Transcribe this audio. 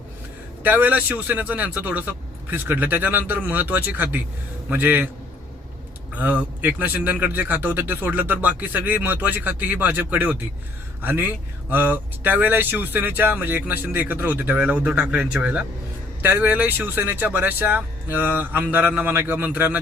त्यावेळेला शिवसेनेचं आणि यांचं थोडंसं फिसकटलं. त्याच्यानंतर महत्त्वाची खाती म्हणजे एकनाथ शिंदेकडे जे खातं होतं ते सोडलं तर बाकी सगळी महत्त्वाची खाती ही भाजपकडे होती. आणि त्यावेळेला शिवसेनेच्या म्हणजे एकनाथ शिंदे एकत्र होते त्यावेळेला उद्धव ठाकरे यांच्या वेळेला, त्यावेळेला शिवसेनेच्या बऱ्याचशा आमदारांना म्हणा किंवा मंत्र्यांना.